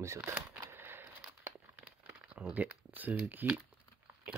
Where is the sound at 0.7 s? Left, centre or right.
Right.